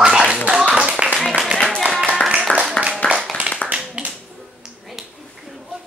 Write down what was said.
はい。